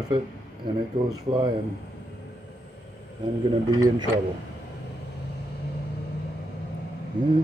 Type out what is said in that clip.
It and it goes flying, I'm gonna be in trouble. Yeah,